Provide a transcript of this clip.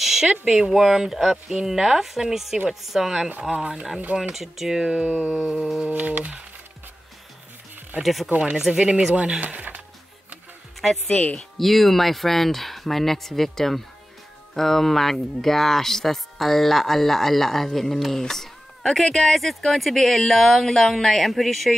Should be warmed up enough. Let me see what song I'm on. I'm going to do a difficult one. It's a Vietnamese one. Let's see. You, my friend, my next victim. Oh my gosh, that's a lot, a lot, a lot of Vietnamese. Okay guys, it's going to be a long, long night. I'm pretty sure